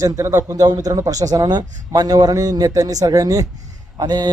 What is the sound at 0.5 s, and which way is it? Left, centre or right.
Speech, right.